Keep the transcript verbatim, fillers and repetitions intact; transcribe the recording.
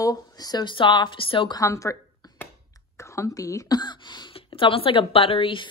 So soft, so comfort, comfy. It's almost like a buttery